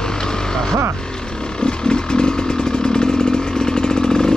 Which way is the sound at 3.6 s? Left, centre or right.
Left.